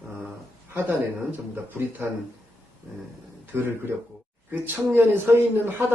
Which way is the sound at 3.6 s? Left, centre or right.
Right.